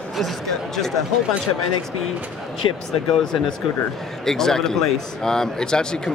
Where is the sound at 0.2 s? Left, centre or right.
Centre.